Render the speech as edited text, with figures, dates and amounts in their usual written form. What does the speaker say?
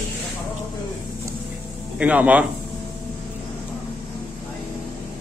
Engah maw?